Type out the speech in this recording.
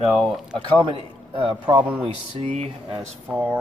Now, a common problem we see as far